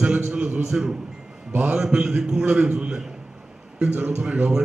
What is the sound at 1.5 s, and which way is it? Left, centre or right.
Speech, right.